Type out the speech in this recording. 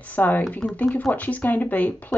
So if you can think of what she's going to be,